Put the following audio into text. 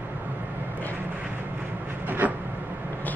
(no speech)